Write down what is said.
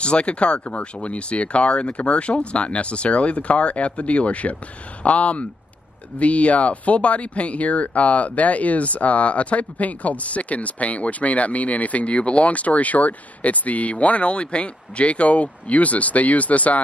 Just like a car commercial. When you see a car in the commercial, it's not necessarily the car at the dealership. The full body paint here, that is a type of paint called Sikkens paint, which may not mean anything to you, but long story short, it's the one and only paint Jayco uses. They use this on